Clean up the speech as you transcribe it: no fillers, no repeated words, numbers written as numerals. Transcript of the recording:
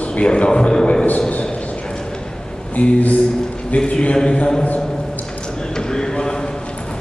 We have no further witnesses. Is Victor, you have any comments? Just a brief one.